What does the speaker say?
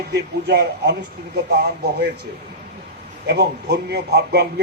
দিয়ে পূজার আনুষ্ঠানিকতা আরম্ভ হয়েছে এবং ধর্মীয় ভাবগাম্ভীর্য।